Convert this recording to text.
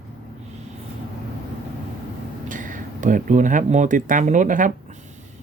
เปิดดูนะครับ โหมดติดตามมนุษย์นะครับ